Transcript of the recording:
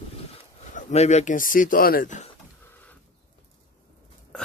Maybe I can sit on it.